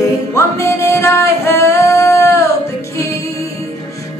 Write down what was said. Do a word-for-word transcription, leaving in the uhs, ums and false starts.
One minute I held the key.